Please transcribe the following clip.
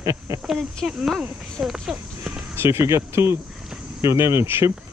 Because it's chipmunk, so it's Chips. So if you get two, you name them Chip.